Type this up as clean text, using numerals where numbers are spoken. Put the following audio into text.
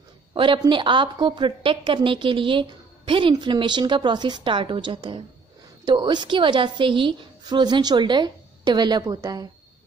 और अपने आप को प्रोटेक्ट करने के लिए फिर इन्फ्लेमेशन का प्रोसेस स्टार्ट हो जाता है। तो उसकी वजह से ही frozen shoulder develop होता है।